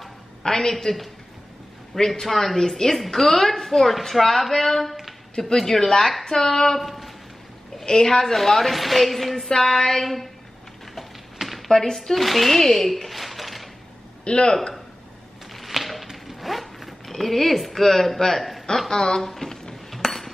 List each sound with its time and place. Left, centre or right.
0.4 s a woman's voice: left
2.2 s a woman's voice: centre
6.8 s speech: centre
7.9 s a woman's voice: centre
9.5 s a woman's voice: left
11.4 s a sound: centre
11.7 s speech: centre
14.2 s a woman's voice: left
15.5 s a sound: centre
16.3 s zipper: centre
17.1 s a woman's voice: centre
18.9 s a woman's voice: left
20.0 s hammer: centre